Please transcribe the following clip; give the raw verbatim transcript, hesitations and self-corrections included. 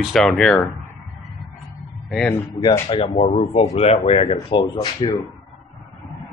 Down here. And we got, I got more roof over that way. I gotta close up too.